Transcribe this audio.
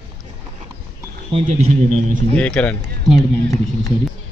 कोणत्या दिशेने रोडणार? एक रन. थर्ड मॅनच्या दिशेने, सॉरी.